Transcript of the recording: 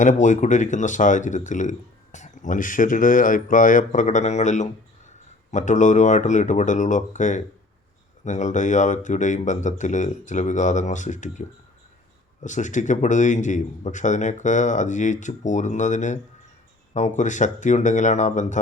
അങ്ങനെ പോയിക്കൊണ്ടിരിക്കുന്ന സാഹചര്യത്തിൽ മനുഷ്യരുടെ അഭിപ്രായ പ്രകടനങ്ങളിലും മറ്റുള്ളവരുമായിട്ടുള്ള ഇടപെടലുകളൊക്കെ നിങ്ങളുടെ ആ വ്യക്തിയുടെയും ബന്ധത്തിൽ ചില വിഘാതങ്ങൾ സൃഷ്ടിക്കും, സൃഷ്ടിക്കപ്പെടുകയും ചെയ്യും. പക്ഷെ അതിനെയൊക്കെ അതിജയിച്ച് പോരുന്നതിന് നമുക്കൊരു ശക്തി ഉണ്ടെങ്കിലാണ് ആ ബന്ധം.